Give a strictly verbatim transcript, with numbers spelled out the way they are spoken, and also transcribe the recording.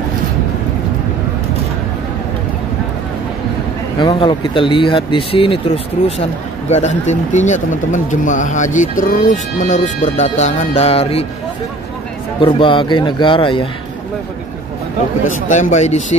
Memang kalau kita lihat di sini terus-terusan gak ada henti-hentinya teman-teman, jemaah haji terus-menerus berdatangan dari berbagai negara ya. Kalau kita standby di sini.